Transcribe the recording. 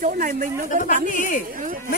Chỗ này mình nó vẫn bắn đi.